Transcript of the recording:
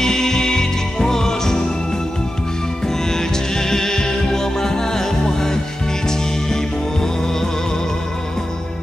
听我诉，可知我满怀的寂寞。